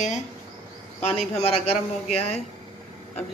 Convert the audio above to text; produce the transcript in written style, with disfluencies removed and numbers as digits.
पानी भी हमारा गर्म हो गया है। अब।